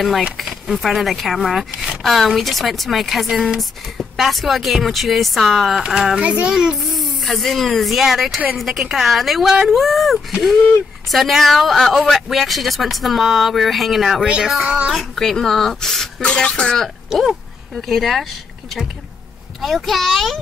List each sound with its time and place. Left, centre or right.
0.4 s speech: centre
6.2 s a child's voice: right
6.5 s speech: centre
6.8 s speech: centre
14.2 s speech: centre
15.0 s speech: centre
16.2 s speech: centre
17.1 s speech: centre
19.6 s speech: centre